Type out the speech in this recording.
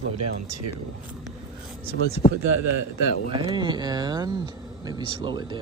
Slow down too. So let's put that way and maybe slow it down.